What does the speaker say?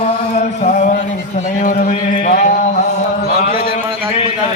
સાવર્ણિ. 2000 માણસ.